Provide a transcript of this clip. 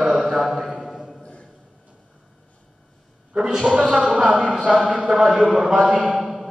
बदल जाते हैं। कभी छोटा सा गुनाह भी इंसान की तबाही और बर्बादी।